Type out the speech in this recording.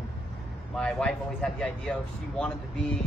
My wife always had the idea she wanted to be